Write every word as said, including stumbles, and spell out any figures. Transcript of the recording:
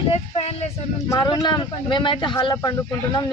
మా రూమ్లో మేమైతే హాల్లో పండుకుంటున్నాం.